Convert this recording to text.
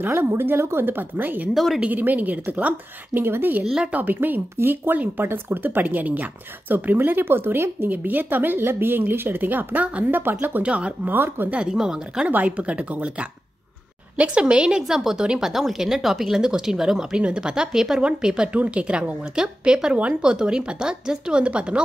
அதனால் முடிஞ்ச அளவுக்கு வந்து பார்த்தோம்னா எந்த ஒரு டிகிரியுமே நீங்கள் எடுத்துக்கலாம். நீங்கள் வந்து எல்லா டாப்பிக்குமே ஈக்குவல் இம்பார்ட்டன்ஸ் கொடுத்து படிங்க நீங்கள். ஸோ ப்ரிலிமினரி பொறுத்தவரையும் நீங்கள் பிஏ தமிழ் இல்லை பிஏ இங்கிலீஷ் எடுத்தீங்க அப்படின்னா அந்த பாட்டில் கொஞ்சம் மார்க் வந்து அதிகமாக வாங்குறதுக்கான வாய்ப்பு கிடைக்கும் உங்களுக்கு. Next main exam பொறுத்தவரையும் பார்த்தா உங்களுக்கு என்ன டாப்பிக்லேருந்து கொஸ்டின் வரும் அப்படின்னு வந்து பார்த்தா பேப்பர் 1 பேப்பர் 2ன்னு கேட்குறாங்க உங்களுக்கு. பேப்பர் 1 பொறுத்தவரையும் பார்த்தா ஜஸ்ட் வந்து பார்த்தோம்னா.